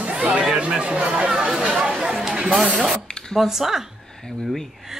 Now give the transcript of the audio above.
Bonjour. Bonsoir. Oui, oui.